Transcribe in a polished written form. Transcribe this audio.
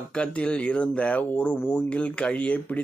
பக்கத்தில் இருந்த ஒரு மூங்கில் கழியை பிடித்து.